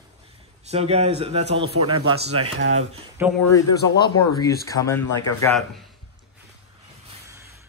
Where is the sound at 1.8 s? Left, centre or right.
Right.